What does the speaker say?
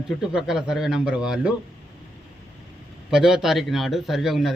చుట్టుప్రక్కల survey number వాళ్ళు 10వ తారీఖు నాడు సర్వే ఉన్నది.